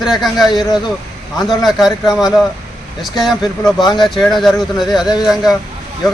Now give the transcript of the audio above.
వ్యతిరేకంగా ఈరోజు ఆందోళన కార్యక్రమాలు ఎస్కేఎం పిలుపులో భాగంగా చేయడం జరుగుతున్నది. అదేవిధంగా.